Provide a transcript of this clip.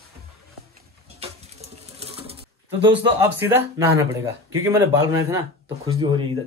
तो दोस्तों अब सीधा नहाना पड़ेगा, क्योंकि मैंने बाल बनाए थे ना तो खुजली हो रही है इधर।